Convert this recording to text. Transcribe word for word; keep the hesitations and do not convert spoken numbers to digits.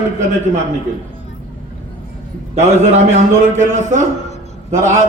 करण्याची मागणी केली. त्यावेळेस जर आम्ही आंदोलन केलं नसतं तर आज.